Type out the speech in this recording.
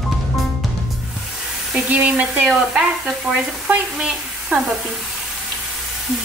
We're giving Mateo a bath before his appointment. Huh, puppy?